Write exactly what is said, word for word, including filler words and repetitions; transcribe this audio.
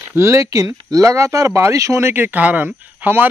लेकिन लगातार बारिश होने के कारण हमारे।